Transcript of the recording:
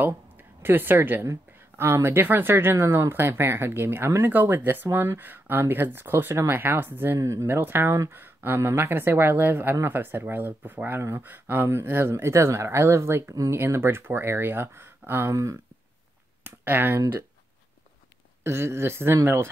To a surgeon. A different surgeon than the one Planned Parenthood gave me. I'm going to go with this one because it's closer to my house. It's in Middletown. I'm not going to say where I live. I don't know if I've said where I live before. I don't know. It doesn't matter. I live, like, in the Bridgeport area. And this is in Middletown.